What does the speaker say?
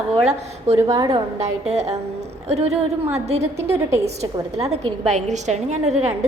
സവോള ഒരുപാട് ഉണ്ടായിട്ട് ഒരു ഒരു ഒരു മധുരത്തിന്റെ ഒരു ടേസ്റ്റൊക്കെ വരത്തില്ല, അതൊക്കെ എനിക്ക് ഭയങ്കര ഇഷ്ടമാണ്. ഞാനൊരു 2